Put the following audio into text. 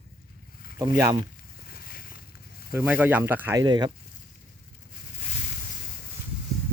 ต้มยำ หรือไม่ก็ยำตะไคร้เลยครับ